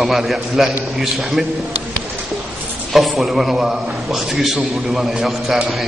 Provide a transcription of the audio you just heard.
Soomaaliya Cabdilaahi Yuusuf Axmed. Qof walibana waa wakhtigiisuunbuu dhimanaya, waqti aan ahayn.